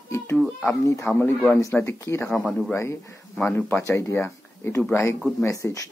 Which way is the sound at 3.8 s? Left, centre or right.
Left.